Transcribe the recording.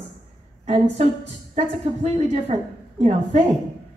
And so that's a completely different, you know, thing.